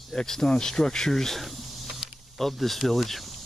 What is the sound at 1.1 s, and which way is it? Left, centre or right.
Speech, centre.